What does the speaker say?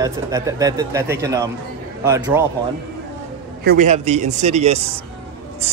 That they can draw upon. Here we have the Insidious.